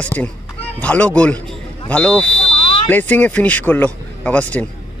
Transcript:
Augustine ভালো গোল, ভালো প্লেসিংয়ে finish করলো অগাস্টিন।